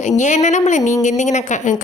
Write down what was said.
என் நிலமையில நீங்கள் இருந்தீங்கன்னா.